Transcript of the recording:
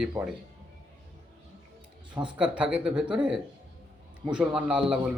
পড়ে। সংস্কার থাকে তো ভেতরে। মুসলমানরা আল্লাহ বলবে।